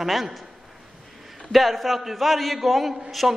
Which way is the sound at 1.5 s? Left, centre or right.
Centre.